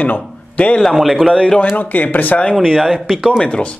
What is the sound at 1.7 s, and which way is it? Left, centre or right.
Speech, left.